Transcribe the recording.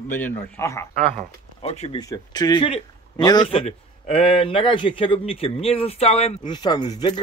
Będzie nosić. Aha. Aha. Oczywiście. Czyli no niestety. Na razie kierownikiem nie zostałem, zostałem.